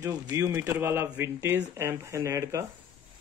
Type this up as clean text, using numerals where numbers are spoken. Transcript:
जो view metre वाला vintage amp है नेड का।